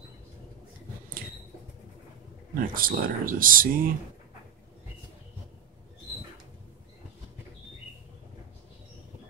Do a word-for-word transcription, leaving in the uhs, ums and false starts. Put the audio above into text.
Next letter is a C.